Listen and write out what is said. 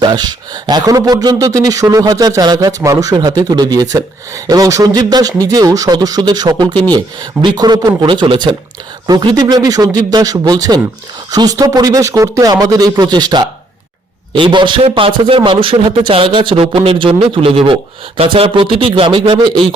দাস। এখনো পর্যন্ত তিনি 16,000 চারাগাছ মানুষের হাতে তুলে দিয়েছেন এবং সঞ্জীব দাস নিজেও সদস্যদের সকলকে নিয়ে বৃক্ষরোপণ করে চলেছেন। প্রকৃতিপ্রেমী সঞ্জীব দাস বলছেন, সুস্থ পরিবেশ করতে আমাদের এই প্রচেষ্টা। এই বর্ষায় 5,000 মানুষের হাতে চারাগাছ রোপণের জন্য তুলে দেব। তাছাড়া প্রতিটি গ্রামে গ্রামে এই